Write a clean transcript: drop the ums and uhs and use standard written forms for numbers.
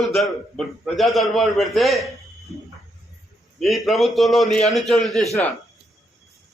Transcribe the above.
ప్రజా దర్బారు పెడితే నీ ప్రభుత్వంలో నీ అనుచరులు చేసిన.